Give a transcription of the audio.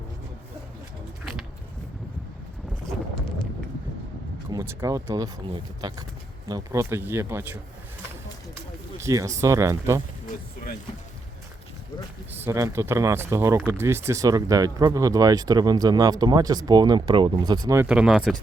Кому цікаво, телефонуйте. Так, навпроти є, бачу, Kia Sorento. Sorento 13-го року, 249 пробігу, 2,4 бензин на автоматі з повним приводом. За ціною 13.